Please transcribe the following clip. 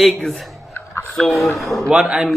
Eggs. So what I'm